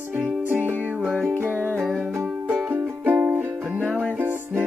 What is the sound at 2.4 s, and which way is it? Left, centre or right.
Music, right.